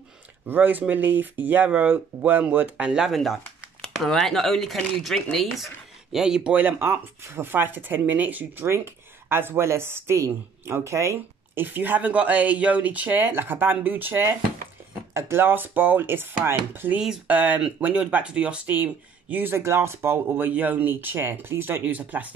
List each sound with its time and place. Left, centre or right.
0.5 s speech: right
3.8 s speech: centre
6.5 s speech: right
8.6 s speech: right
11.6 s speech: right